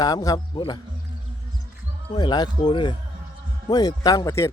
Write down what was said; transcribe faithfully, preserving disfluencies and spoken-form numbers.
ามครับบุญล่ะ มวยหลายคู่ด้วย มวยต่างประเทศ